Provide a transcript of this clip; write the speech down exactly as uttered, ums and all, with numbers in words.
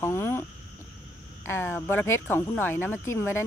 ของ เอ่อบอระเพ็ดของคุณหน่อยนะมาจิ้มไว้แล้ว